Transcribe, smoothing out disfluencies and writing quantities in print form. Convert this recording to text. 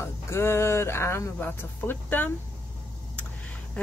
Good. I'm about to flip them.